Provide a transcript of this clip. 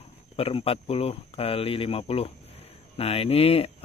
per 40 kali 50. Nah, ini